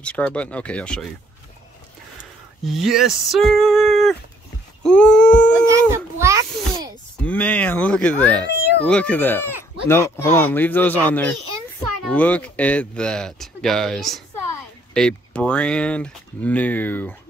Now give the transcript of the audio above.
Subscribe button. Okay, I'll show you. Yes, sir. Ooh. Look at the blackness. Man, look at that. Look at that. No, hold on. Leave those on there. Look at that, guys. A brand new.